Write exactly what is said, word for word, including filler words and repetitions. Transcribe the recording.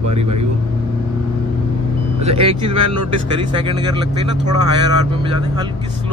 बारी भाई वो। अच्छा एक चीज मैंने नोटिस करी, सेकंड गियर लगते ही ना थोड़ा higher R P M पे जाते हल्की स्लो।